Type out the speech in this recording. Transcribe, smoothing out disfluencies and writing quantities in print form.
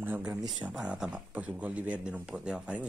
Una grandissima parata, ma poi sul gol di Verde non poteva fare niente.